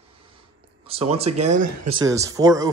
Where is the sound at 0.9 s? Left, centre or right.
Centre.